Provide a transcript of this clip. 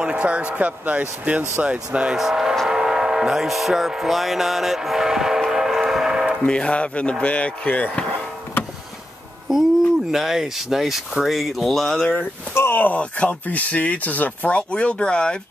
The car's kept nice. The inside's nice. Nice sharp line on it. Let me hop in the back here. Ooh, nice, nice great leather. Oh, comfy seats. It's a front wheel drive.